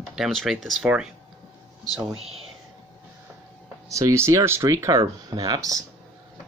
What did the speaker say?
Demonstrate this for you. So you see our streetcar maps.